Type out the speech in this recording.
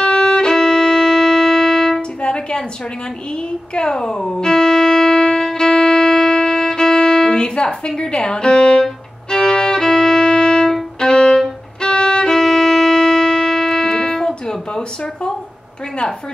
Do that again, starting on E, go. Leave that finger down. Beautiful. Do a bow circle. Bring that first